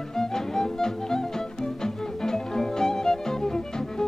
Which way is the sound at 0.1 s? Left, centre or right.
Centre.